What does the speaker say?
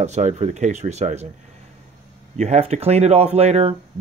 Outside for the case resizing. You have to clean it off later.